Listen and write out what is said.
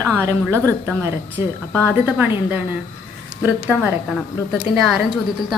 ആരമുള്ള വൃത്തം വരച്ച്. അപ്പോൾ ആദ്യത്തെ പണി എന്താണ്? വൃത്തം വരക്കണം. വൃത്തത്തിന്റെ ആരം ചോദ്യത്തിൽ.